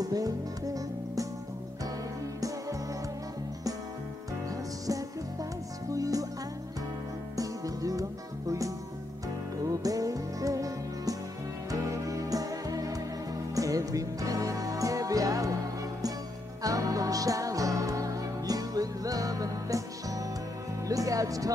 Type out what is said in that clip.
Baby, I sacrifice for you, I even do wrong for you. Oh, baby, every minute, every hour, I'm gonna shower you with love and affection. Look out, it's